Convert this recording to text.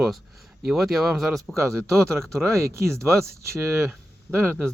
І от я вам зараз показую. То трактора, які з 20 чи даже не з.